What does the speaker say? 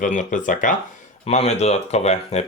Wewnątrz plecaka mamy dodatkowe